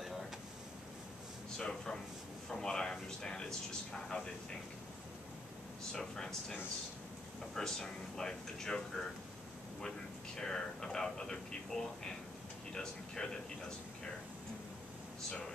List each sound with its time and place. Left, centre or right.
1.6 s a sound: centre
2.5 s speech: centre
5.9 s speech: centre
7.5 s speech: centre